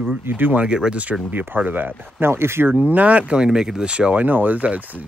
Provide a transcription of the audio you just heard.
You do want to get registered and be a part of that. Now, if you're not going to make it to the show, I know it's